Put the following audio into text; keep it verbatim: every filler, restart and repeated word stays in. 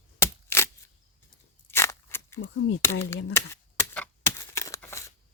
บ่คือมีดปลายแหลมนะคะ